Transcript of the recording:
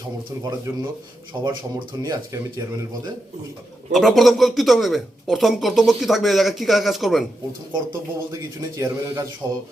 সমর্থন করার জন্য সবার সমর্থন নিয়ে আজকে আমি চেয়ারম্যানের পদে বসলাম। আপনার প্রথম কি থাকবে? প্রথম কর্তব্য কি থাকবে? এই জায়গায় কি কাজ করবেন? প্রথম কর্তব্য বলতে কিছু নেই, চেয়ারম্যানের কাজ।